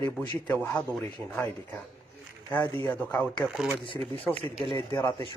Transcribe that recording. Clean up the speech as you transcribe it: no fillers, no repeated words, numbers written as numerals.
Les bougies تاعها d'origine. هاي ليك هادي. دوك عاودت لها courroie distribution، سيد قال لي dératé.